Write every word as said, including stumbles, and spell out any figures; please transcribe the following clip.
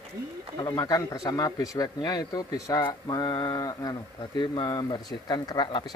Kalau makan bersama beeswaxnya itu bisa menganu, berarti membersihkan kerak lapisan.